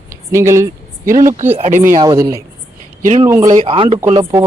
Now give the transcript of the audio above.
நீங்கள் இருளுக்கு அடிமையாவதில்லை. இருள் உங்களை ஆண்டு கொள்ளப்.